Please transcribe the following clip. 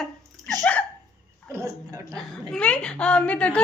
मी तर.